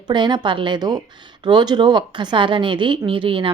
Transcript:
ఎప్పుడైనా పర్లేదు, రోజులో ఒక్కసారి అనేది మీరు ఈ